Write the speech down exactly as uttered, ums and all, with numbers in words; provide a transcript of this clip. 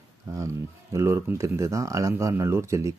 எல்லோருக்கும் தெரிந்ததுதான் அலங்காநல்லூர் ஜல்லிக்கட்டு.